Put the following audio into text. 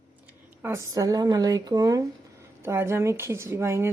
আসসালামু আলাইকুম। তো আজ আমি খিচুড়ি বানিয়ে।